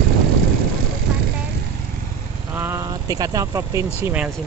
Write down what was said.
Kabupaten. Tingkatnya provinsi Mel sini.